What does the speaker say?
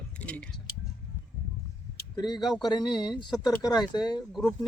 ठीक आहे. तरी गावकऱ्यांनी सतर्क राहायचंय ग्रुपने.